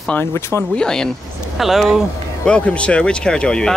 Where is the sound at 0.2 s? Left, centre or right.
Left.